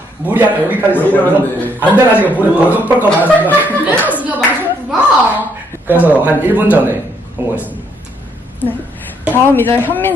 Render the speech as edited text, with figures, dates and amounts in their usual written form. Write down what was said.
물이 아까 여기까지 있었거든요. 안 돼가지고 물에 벌컥벌컥 마시고. 그래서 네가 마셨구나. 그래서 한 1분 전에 성공했습니다. 네. 다음 이제 현민.